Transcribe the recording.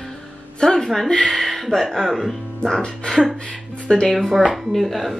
So that'll be fun, but not. It's the day before New.